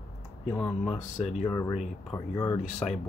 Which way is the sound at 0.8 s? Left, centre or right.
Left.